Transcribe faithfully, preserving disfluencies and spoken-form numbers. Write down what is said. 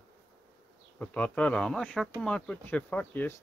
Pe toată rama și acum tot ce fac este